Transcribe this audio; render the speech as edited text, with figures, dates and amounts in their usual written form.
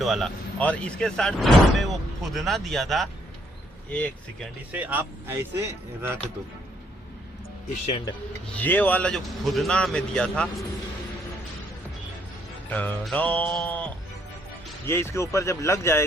वाला। और इसके साथ जो हमें वो फुदना दिया था, एक सेकेंड, इसे आप ऐसे रख दो स्टैंड, ये वाला जो फुदना हमें दिया था, ये इसके ऊपर जब लग जाएगा।